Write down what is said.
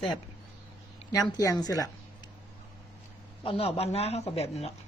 ซ่บ ยามเที่ยงสิล่ะ บ้านนอกบ้านนาเฮาก็แบบนี้เนาะ